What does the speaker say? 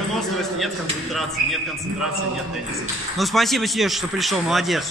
Выносливости, нет концентрации, нет концентрации, нет тенниса. Ну, спасибо, Сереж, что пришел, молодец.